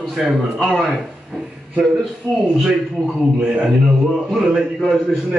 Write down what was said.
What's going on? Alright. So this fool Jake Paul called me, and you know what? I'm gonna let you guys listen.